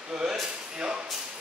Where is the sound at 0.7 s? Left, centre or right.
Right.